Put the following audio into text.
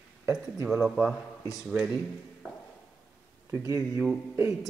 STDeveloper is ready to give you 8